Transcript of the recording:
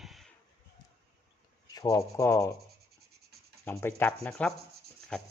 ชอบก็ นำไปจัดนะครับ